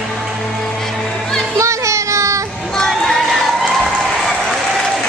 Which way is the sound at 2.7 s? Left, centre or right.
Centre.